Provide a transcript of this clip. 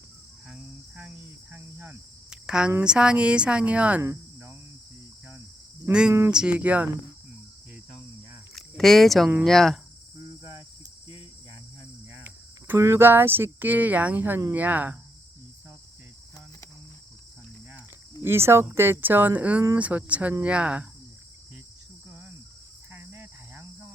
강상이 상현. 강상이 상현. 능지견. 능지견. 대정야. 대정야. 불가식길 양현야. 불가식길 양현야. 이석대천 응소천야. 이석대천 응소천야. 대축은 삶의 다양성.